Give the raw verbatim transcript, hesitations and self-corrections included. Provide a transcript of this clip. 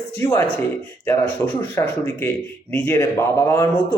স্ত্রীও আছে যারা শ্বশুর শাশুড়িকে নিজের বাবা মার মতো।